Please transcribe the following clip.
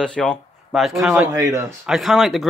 This, y'all. But I kind of like, hate us. I kind of like the